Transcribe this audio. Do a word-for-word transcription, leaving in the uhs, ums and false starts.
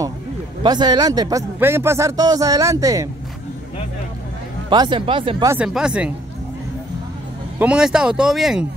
Pasa adelante, pas- pueden pasar todos adelante. Pasen, pasen, pasen, pasen. ¿Cómo han estado? ¿Todo bien?